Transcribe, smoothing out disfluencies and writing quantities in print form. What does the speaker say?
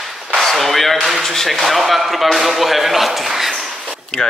So we are going to check now, but probably don't go have nothing. Guys,